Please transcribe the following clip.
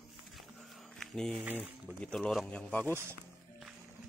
Ini begitu lorong yang bagus.